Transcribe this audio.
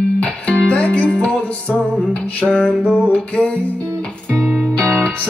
Thank you for the sunshine bouquet.